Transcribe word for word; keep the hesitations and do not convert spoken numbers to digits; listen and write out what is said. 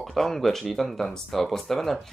Okrągłe, czyli tam, tam zostało postawione.